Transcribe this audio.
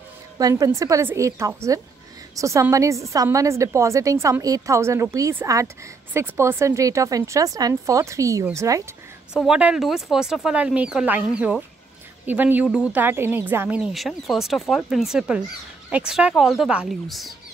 When principal is 8,000. So someone is depositing some 8,000 rupees at 6% rate of interest and for 3 years, right? So what I'll do is, first of all, I'll make a line here. Even you do that in examination. First of all, principal. Extract all the values.